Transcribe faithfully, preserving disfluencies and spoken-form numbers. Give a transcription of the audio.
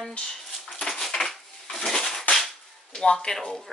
And walk it over.